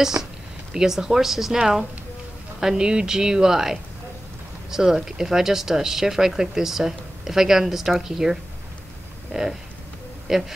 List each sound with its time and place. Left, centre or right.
0.2 s speech: right
0.7 s speech: centre
2.6 s speech: centre